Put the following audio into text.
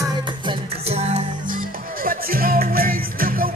Fantasize. But you always look.